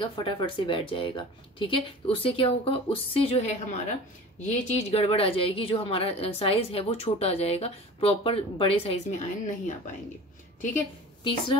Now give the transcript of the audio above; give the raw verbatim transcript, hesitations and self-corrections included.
फटाफट से बैठ जाएगा, ठीक है। तो उससे क्या होगा, उससे जो है हमारा ये चीज गड़बड़ आ जाएगी, जो हमारा साइज है वो छोटा आ जाएगा, प्रॉपर बड़े साइज में आयन नहीं आ पाएंगे, ठीक है। तीसरा।